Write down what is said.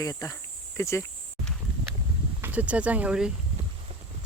되겠다. 그지? 주차장에 우리.